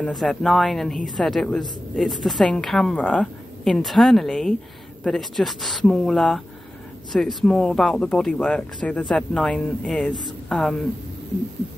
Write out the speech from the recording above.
The Z9, and he said it's the same camera internally, but it's just smaller, so it's more about the bodywork. So the Z9 is